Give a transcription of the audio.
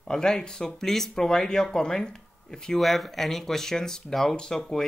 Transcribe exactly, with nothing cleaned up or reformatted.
Alright, so please provide your comment if you have any questions, doubts or queries.